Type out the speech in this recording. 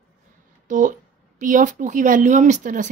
तो P of 2 की value हम इस तरह से।